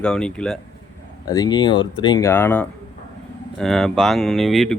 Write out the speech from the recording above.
கவனிக்கல. அது எங்கேயும் ஒருத்தரையும் காணோம். வாங்க, நீ வீட்டுக்கு.